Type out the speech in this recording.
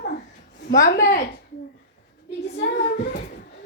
Muhammed. Bilgisayar var mı?